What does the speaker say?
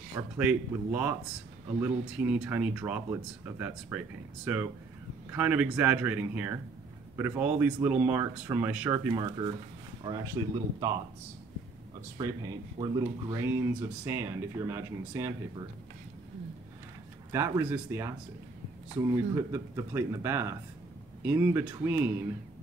Our plate with lots of little teeny tiny droplets of that spray paint. So kind of exaggerating here, but if all these little marks from my Sharpie marker are actually little dots of spray paint or little grains of sand, if you're imagining sandpaper, that resists the acid. So when we put the plate in the bath, in between